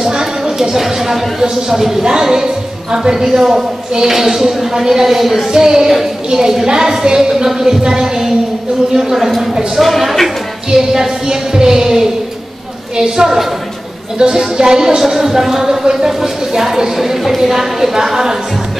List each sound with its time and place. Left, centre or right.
0.1 s a woman's voice: centre
2.0 s a woman's voice: right; by 5.4 s centre
5.5 s music: right
6.3 s a woman's voice: centre
7.8 s music: right
8.9 s a woman's voice: centre
9.8 s speech: centre
10.7 s music: centre
14.6 s a woman's voice: centre
17.0 s a woman's voice: centre